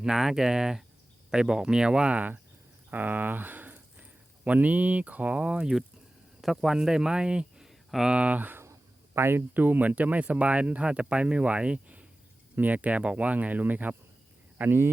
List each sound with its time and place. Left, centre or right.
0.0 s speech: centre
2.9 s speech: right; by 8.0 s centre
8.0 s speech: right
8.6 s a sound: right
9.6 s speech: right
14.6 s speech: right